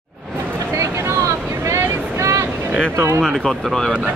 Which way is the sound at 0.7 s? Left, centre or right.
Right.